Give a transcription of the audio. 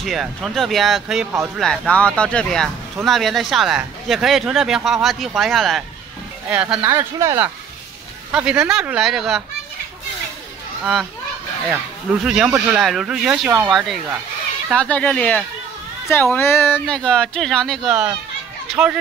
去，从这边可以跑出来，然后到这边，从那边再下来，也可以从这边滑滑梯滑下来。哎呀，他拿着出来了，他非得拿出来这个，啊，哎呀，鲁淑琴不出来，鲁淑琴喜欢玩这个，他在这里，在我们那个镇上那个超市。